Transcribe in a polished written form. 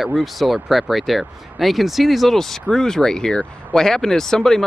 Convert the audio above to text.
Roof solar prep right there. Now you can see these little screws right here. What happened is somebody must